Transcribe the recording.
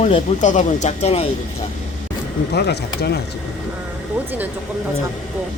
애플 따다 보면 작잖아요, 이렇게. 그럼 바가 작잖아, 지금. 아, 노지는 조금 더 네. 작고.